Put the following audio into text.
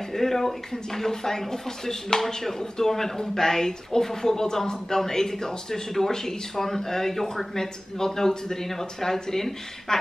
€5. Ik vind die heel fijn of als tussendoortje of door mijn ontbijt. Of bijvoorbeeld dan eet ik als tussendoortje iets van yoghurt met wat noten erin en wat fruit erin. Maar